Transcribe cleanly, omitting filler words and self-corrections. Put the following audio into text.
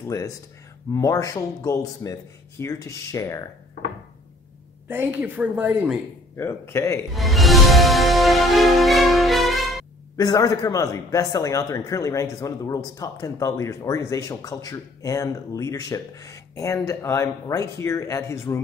List, Marshall Goldsmith, here to share. Thank you for inviting me. Okay. This is Arthur Carmazzi, best-selling author and currently ranked as one of the world's top 10 thought leaders in organizational culture and leadership. And I'm right here at his room.